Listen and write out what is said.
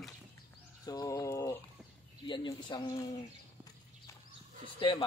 So, yan yung isang sistema.